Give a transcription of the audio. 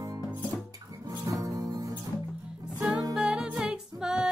Somebody makes my